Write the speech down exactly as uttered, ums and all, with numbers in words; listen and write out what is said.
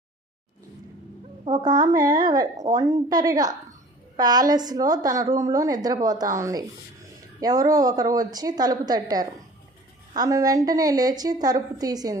ఒక ఆమె ఒంటరిగా ప్యాలెస్లో తన రూమ్లో నిద్రపోతూ ఉంది. ఎవరో ఒకరు వచ్చి తలుపు తట్టారు. ఆమె వెంటనే లేచి తలుపు తీసింది.